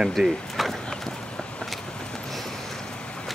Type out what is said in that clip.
D.